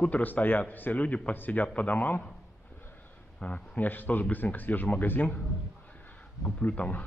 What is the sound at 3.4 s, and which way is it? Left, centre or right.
A man's voice, centre.